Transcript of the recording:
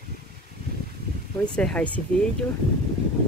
Vou encerrar esse vídeo.